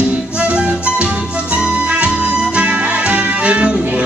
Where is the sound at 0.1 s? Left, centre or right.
Right.